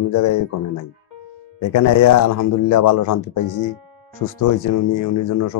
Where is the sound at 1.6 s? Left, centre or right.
Left.